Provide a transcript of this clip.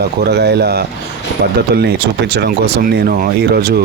కూరగాయల పద్ధతుల్ని చూపించడం కోసం నేను ఈరోజు.